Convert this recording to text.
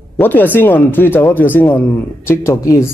What we are seeing on Twitter, what we are seeing on TikTok is